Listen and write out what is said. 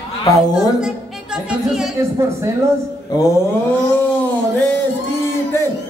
Paul. Entonces, ¿es por celos? Oh, desquite.